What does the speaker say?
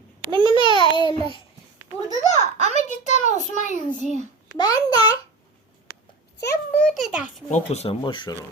Benim evim. Burada da ama cidden Osman yazıyor. Ben de. Sen burada dersin. Oku sen, boş ver onu.